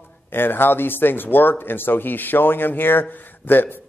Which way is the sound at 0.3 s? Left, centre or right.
Left.